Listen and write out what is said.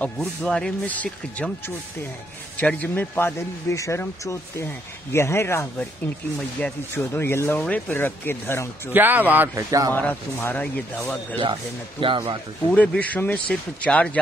और गुरुद्वारे में सिख जम चोदते हैं, चर्च में पादरी बेशरम चोदते हैं। यह राहबर इनकी मैया की चोदो, ये लौड़े पे रख के धर्म चोदते। क्या बात है, क्या हमारा तुम्हारा ये दावा गलत है न तो। क्या बात है। पूरे विश्व में सिर्फ 4।